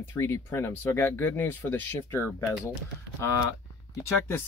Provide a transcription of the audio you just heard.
3D print them. So I got good news for the shifter bezel. You check this